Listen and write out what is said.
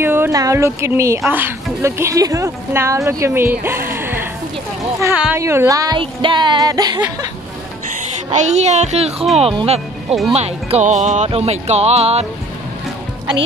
You now look at me. อ่ะ look at you now, look at me. How you like that? ไอ้เหี้ยคือของแบบ oh my god, oh my god.